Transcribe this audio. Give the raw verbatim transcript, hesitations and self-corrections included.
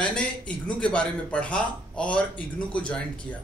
मैंने इग्नू के बारे में पढ़ा और इग्नू को ज्वाइन किया।